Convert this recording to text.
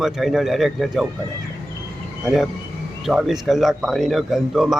થઈને દરેકને જવું પડે છે અને 24 કલાક પાણીનો ગંદો.